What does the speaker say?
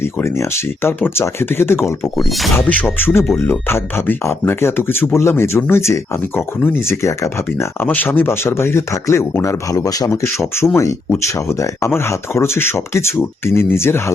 করে নিয়ে আসি। তারপর চা খেতে খেতে গল্প করি। ভাবি সব শুনে বলল, থাক ভাবি, আপনাকে এত কিছু বললাম এজন্যই যে আমি কখনোই নিজেকে একা ভাবি না। আমার স্বামী বাসার বাইরে থাকলেও ওনার ভালোবাসা আমাকে সবসময় উৎসাহ দেয়। আমার হাত খরচের সবকিছু তিনি নিজের হালাল।